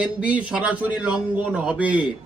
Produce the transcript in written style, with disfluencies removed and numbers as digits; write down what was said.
NB সরাসরি লঙ্ঘন হবে।